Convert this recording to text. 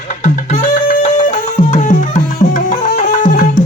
(no speech)